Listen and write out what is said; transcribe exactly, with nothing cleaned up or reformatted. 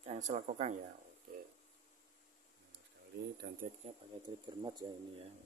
Engsel kokang ya. Oke. Sekali, dan triggernya pakai trigger match ya ini ya.